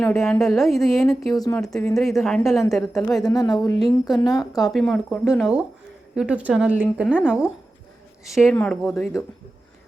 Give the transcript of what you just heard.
ನೋಡಿ, ಹ್ಯಾಂಡಲ್ ಇದು ಏನಕ್ಕೆ ಯೂಸ್ ಮಾಡ್ತೀವಿ ಅಂದರೆ, ಇದು ಹ್ಯಾಂಡಲ್ ಅಂತ ಇರುತ್ತಲ್ವ, ಇದನ್ನು ನಾವು ಲಿಂಕನ್ನು ಕಾಪಿ ಮಾಡಿಕೊಂಡು ನಾವು ಯೂಟ್ಯೂಬ್ ಚಾನಲ್ ಲಿಂಕನ್ನು ನಾವು ಶೇರ್ ಮಾಡ್ಬೋದು ಇದು.